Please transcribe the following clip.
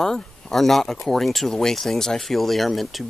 Are not according to the way things I feel they are meant to